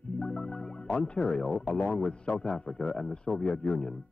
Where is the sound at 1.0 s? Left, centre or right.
Centre.